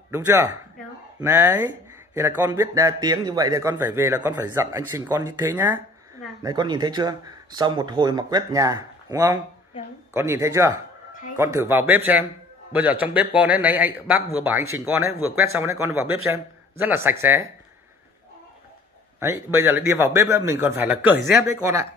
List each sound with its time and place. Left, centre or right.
0.1 s speech: centre
9.8 s a sound: centre
10.1 s speech: centre
15.1 s speech: right
15.5 s speech: centre
19.1 s speech: centre